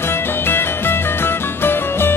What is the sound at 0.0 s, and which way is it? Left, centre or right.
Music, left.